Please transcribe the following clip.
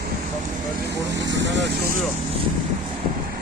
İstanbul'un verdiği borun gücünden her şey oluyor.